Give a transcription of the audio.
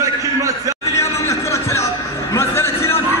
لكن ما زال الأمامنا كرة تلعب، ما زالت الآن.